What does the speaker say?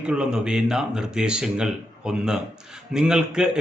നൊവേന നിർദ്ദേശങ്ങൾ. 1. നിങ്ങൾക്ക്